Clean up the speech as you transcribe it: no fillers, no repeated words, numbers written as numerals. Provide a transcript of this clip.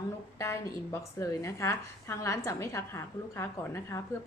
นุกได้ใน inbox เลยนะคะ ทางร้านจะไม่ทักหาคุณลูกค้าก่อนนะคะ เพื่อ